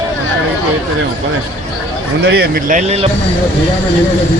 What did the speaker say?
ముందరి మీరు లైన్.